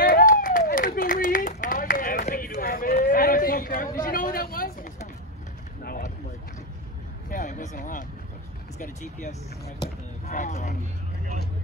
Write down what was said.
That's a good read. I don't think you knew where it was. Did you know who that was? Not allowed to play. Yeah, he wasn't allowed. He's got a GPS. I've got the tracker on him.